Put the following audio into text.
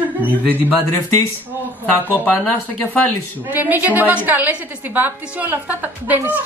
Μη δεν την παντρευτείς, θα κοπανάς το κεφάλι σου. Και μη και δεν μας καλέσετε στη βάπτιση, όλα αυτά δεν ισχύουν.